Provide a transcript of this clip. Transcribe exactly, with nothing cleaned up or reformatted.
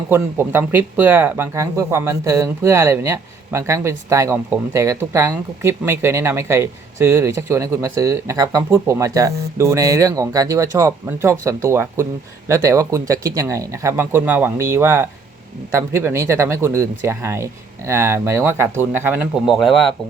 คนผมทำคลิปเพื่อบางครั้งเพื่อความบันเทิงเพื่ออะไรแบบเนี้ยบางครั้งเป็นสไตล์ของผม แต่ทุกครั้งทุกคลิปไม่เคยแนะนำให้ใครซื้อหรือชักชวนให้คุณมาซื้อนะครับคำพูดผมอาจจะดูในเรื่องของการที่ว่าชอบมันชอบส่วนตัวคุณแล้วแต่ว่าคุณจะคิดยังไงนะครับ บางคนมาหวังดีว่า ทำคลิปแบบนี้จะทำให้คนอื่นเสียหายอ่าหมายถึงว่าขาดทุนนะครับอันนั้นผมบอกแล้วว่าผม